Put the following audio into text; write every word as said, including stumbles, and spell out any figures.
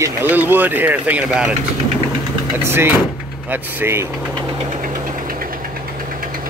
Getting a little wood here thinking about it. Let's see. Let's see.